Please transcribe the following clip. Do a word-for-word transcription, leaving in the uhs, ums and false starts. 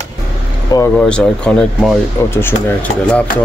Alright guys, I connect my autotuner to the laptop.